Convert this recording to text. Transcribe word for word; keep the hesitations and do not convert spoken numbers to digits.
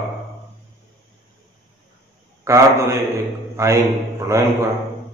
কাৰ দৰে এক আইন প্ৰণয়ন কৰা।